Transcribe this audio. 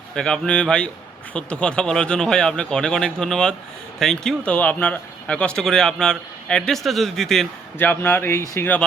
দেখ, আপনি ভাই সত্য কথা বলার জন্য ভাই আপনাকে অনেক অনেক ধন্যবাদ, thank you. তো আপনার কষ্ট করে আপনার অ্যাড্রেসটা যদি দিতেন যে আপনার এই সিংড়া।